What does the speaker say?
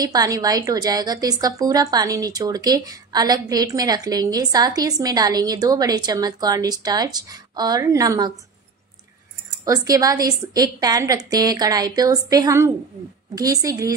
पानी वाइट हो जाएगा तो इसका पूरा पानी निचोड़ के अलग प्लेट में रख लेंगे। साथ ही इसमें डालेंगे 2 बड़े चम्मच कॉर्न स्टार्च और नमक। उसके बाद इस एक पैन रखते हैं कढ़ाई पे, उस पर हम घी से ग्रीस।